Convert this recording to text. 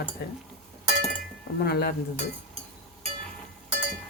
பார்த்தேன், ரொம்ப நல்லா இருந்தது.